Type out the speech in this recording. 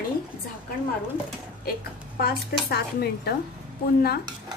आणि झाकण मारून एक 5 ते 7 मिनटं पुन्हा.